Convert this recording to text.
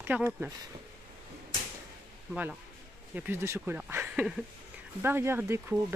49. Voilà, il y a plus de chocolat. Barrière déco.